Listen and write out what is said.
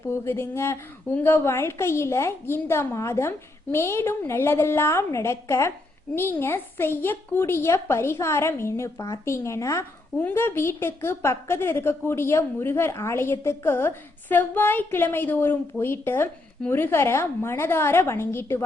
போகுதுங்க. உங்க வாழ்க்கையில இந்த மாதம் மேலும் நல்லதெல்லாம் நடக்க நீங்க செய்யக்கூடிய பரிகாரம் என்ன பார்த்தீங்கன்னா, உங்க வீட்டுக்கு பக்கத்தில் இருக்கக்கூடிய முருகர் ஆலயத்துக்கு செவ்வாய்க்கிழமை தோறும் போயிட்டு முருகரை மனதார வணங்கிட்டு.